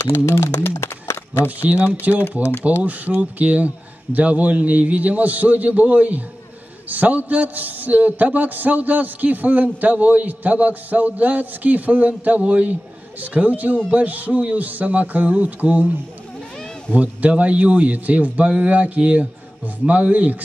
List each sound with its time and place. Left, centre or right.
0.2 s speech: left
0.6 s speech: left
2.0 s a man's voice: right
16.9 s a man's voice: right